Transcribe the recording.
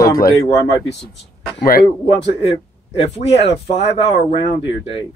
Time of day where I might be right. But what I'm saying, if we had a 5-hour round here, Dave,